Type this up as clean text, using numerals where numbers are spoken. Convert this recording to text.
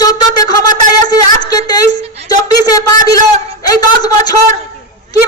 14-তে ক্ষমতায় এসে আজকে 23-24-এ পা দিল। এই 10 বছর কি?